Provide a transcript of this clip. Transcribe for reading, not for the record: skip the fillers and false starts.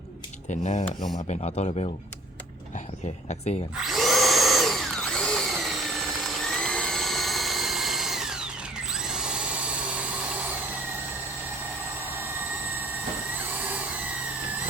เทรนเนอร์ลงมาเป็น auto level โอเค แท็กซี่กัน